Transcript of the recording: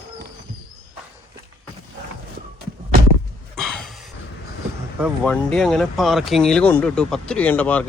അപ്പം വണ്ടി അങ്ങനെ പാർക്കിങ്ങിൽ കൊണ്ടിട്ടു. 10 രൂപയുണ്ട്.